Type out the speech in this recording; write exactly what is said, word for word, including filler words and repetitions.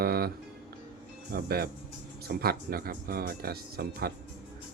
แบบสัมผัสนะครับ ก็จะสัมผัส